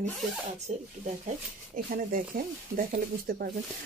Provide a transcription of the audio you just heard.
Space আছে, একটু দেখাই। এখানে দেখেন, দেখালে বুঝতে পারবেন।